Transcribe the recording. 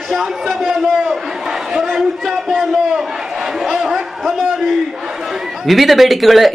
शान से बोलो, जरा ऊंचा बोलो, हक हमारी. ವಿವಿಧ ಬೇಡಿಕೆಗಳ.